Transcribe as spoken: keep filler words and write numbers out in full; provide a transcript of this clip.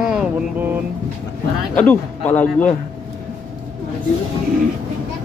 Bun bun. Aduh, kepala gua.